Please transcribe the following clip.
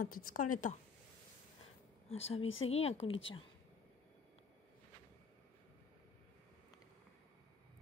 って疲れた。遊びすぎや、クリちゃん。